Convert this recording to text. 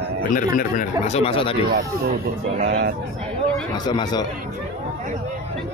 Bener, bener, bener. Masuk, masuk tadi. Waktu untuk sholat. Masuk, masuk.